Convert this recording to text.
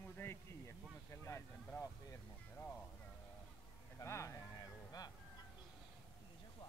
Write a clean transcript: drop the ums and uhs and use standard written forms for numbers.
Dai chi è come che là sembrava fermo, però cammina, Va. Già qua.